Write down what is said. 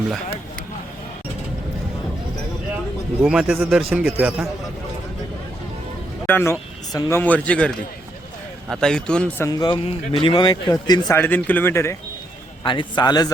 गोमातेचं दर्शन घेतोय आता. मित्रांनो, संगमवरची गर्दी. आता इथून संगम मिनिमम एक 3-3.5 किलोमीटर आहे आणि चालत.